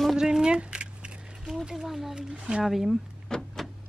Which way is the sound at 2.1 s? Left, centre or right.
Right.